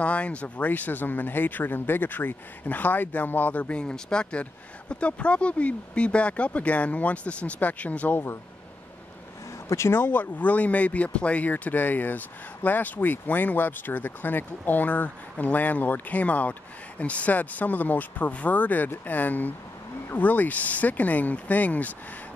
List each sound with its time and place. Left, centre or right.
0.0 s speech: centre
9.7 s speech: left